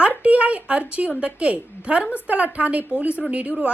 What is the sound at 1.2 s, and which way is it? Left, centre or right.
Speech, right.